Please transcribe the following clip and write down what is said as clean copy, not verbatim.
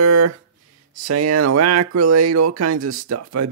Cyanoacrylate, all kinds of stuff.